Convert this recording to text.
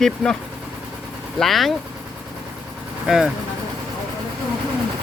บเนาะ ล้าง เออ